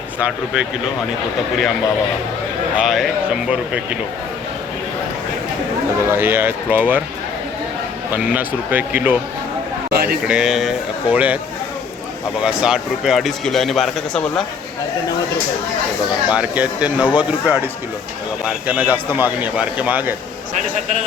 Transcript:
60 रुपये किलो. आणि तोतापुरी आंबा बघा, हा आहे 100 रुपये किलो. हे बघा, हे आहेत फ्लॉवर, 50 रुपये किलो. इकडे कोळे आहेत. हा बघा, 60 रुपये 2.5 किलो. आणि बारका कसा बोलला? 90 रुपये. हे बघा, बारके आहेत ते 90 रुपये 2.5 किलो. बघा, बारक्यांना जास्त मागणी आहे, बारके महाग आहेत. 17.5.